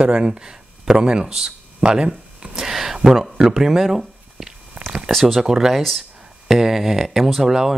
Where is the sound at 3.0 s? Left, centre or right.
Centre.